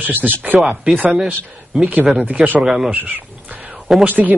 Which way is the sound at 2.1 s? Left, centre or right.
Right.